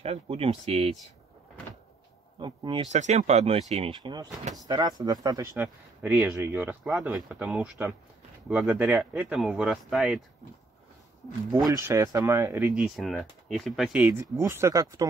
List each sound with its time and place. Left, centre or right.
0.0 s speech: right
2.4 s speech: centre
11.5 s speech: centre